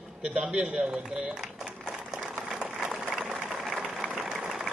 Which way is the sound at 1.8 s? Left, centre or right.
Centre.